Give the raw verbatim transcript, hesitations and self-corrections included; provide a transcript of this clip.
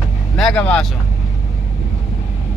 Mega vaso.